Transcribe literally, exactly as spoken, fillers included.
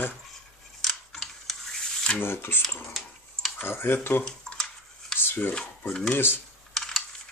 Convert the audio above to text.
На эту сторону. А эту сверху под низ.